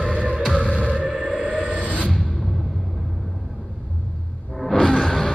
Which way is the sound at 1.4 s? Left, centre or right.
Right.